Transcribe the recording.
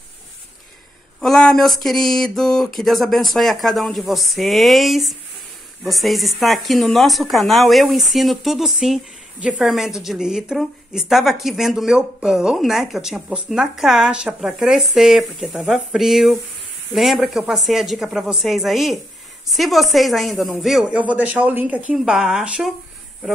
Olá, meus queridos, que Deus abençoe a cada um de vocês. Vocês estão aqui no nosso canal, Eu Ensino Tudo Sim, de fermento de litro. Estava aqui vendo o meu pão, né, que eu tinha posto na caixa para crescer, porque estava frio. Lembra que eu passei a dica para vocês aí? Se vocês ainda não viu, eu vou deixar o link aqui embaixo para